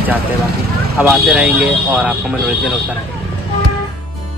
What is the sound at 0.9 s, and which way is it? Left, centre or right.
A man's voice, centre.